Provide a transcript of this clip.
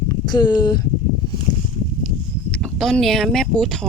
คือ ต้นเนี้ยแม่ปูถ